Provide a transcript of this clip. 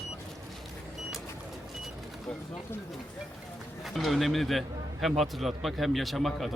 Ve önemini de hem hatırlatmak hem yaşamak adına.